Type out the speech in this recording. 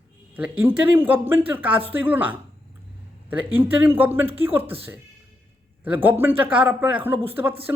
তাহলে ইন্টারিম গভর্নমেন্টের কাজ তো এগুলো না। তাহলে ইন্টারিম গভর্নমেন্ট কী করতেছে? তাহলে গভর্নমেন্টটা কার আপনারা এখনও বুঝতে পারতেছেন?